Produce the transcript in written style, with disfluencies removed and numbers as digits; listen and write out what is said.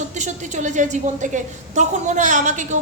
সত্যি সত্যি চলে যায় জীবন থেকে, তখন মনে হয় আমাকে কেউ।